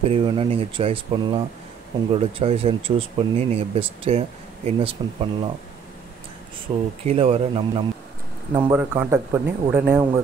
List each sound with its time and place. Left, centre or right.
0.1 s speech: right
6.7 s speech: right
8.5 s speech: centre